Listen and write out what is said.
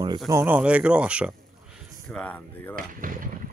No, no, lei è grossa. Grande, grande.